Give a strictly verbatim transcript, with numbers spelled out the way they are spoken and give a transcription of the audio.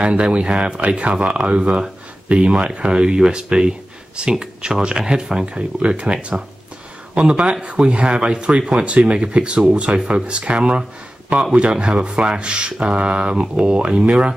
And then we have a cover over the micro U S B sync, charge and headphone cable, uh, connector. On the back we have a three point two megapixel autofocus camera, but we don't have a flash um, or a mirror.